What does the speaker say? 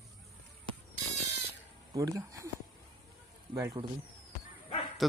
टूट गया, बेल्ट टूट गई। तो।